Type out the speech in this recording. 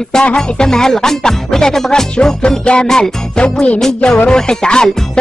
تنساها اسمها الغنطة. وإذا تبغى تشوف الجمال سوي نية وروح اسعال.